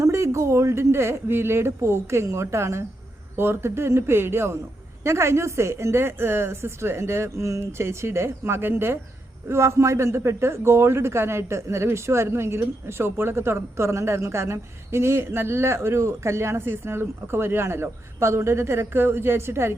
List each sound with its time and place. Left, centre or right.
0.0 s a man's voice: right